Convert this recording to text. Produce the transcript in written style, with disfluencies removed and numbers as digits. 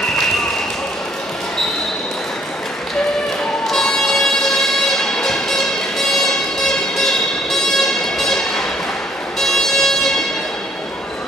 (no speech)